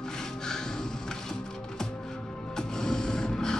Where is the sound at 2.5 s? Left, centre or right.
Centre.